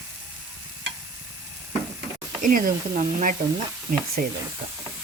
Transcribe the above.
ഇനി ഇത് നമുക്ക് നന്നായിട്ടൊന്ന് മിക്സ് ചെയ്തെടുക്കാം.